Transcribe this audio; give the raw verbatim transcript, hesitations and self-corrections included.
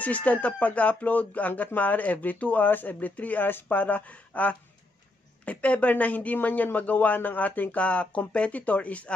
Consistent ang pag-upload hanggat maaari every two hours, every three hours para uh, if ever na hindi man yan magawa ng ating ka-competitor is uh,